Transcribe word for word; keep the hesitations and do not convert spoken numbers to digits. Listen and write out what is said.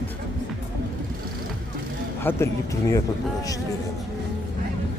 حتى الإلكترونيات ممكن تشتريها هنا.